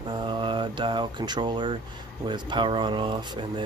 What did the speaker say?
dial controller with power on off, and then